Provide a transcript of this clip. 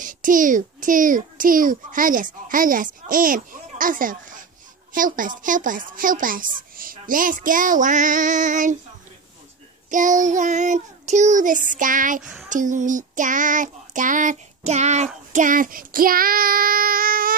2, 2, 2, hug us, hug us, and also help us, help us, help us. Let's go on. Go on to the sky to meet God, God, God, God, God.